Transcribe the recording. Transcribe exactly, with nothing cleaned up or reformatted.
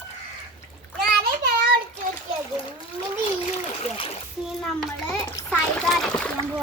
ഞാനേ ഒളിച്ചു വെച്ചത്. ഇനി നമ്മള് സൈഡ് അരയ്ക്കാൻ.